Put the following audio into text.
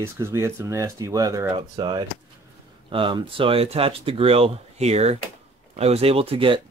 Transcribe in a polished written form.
Because we had some nasty weather outside. So I attached the grill here. I was able to get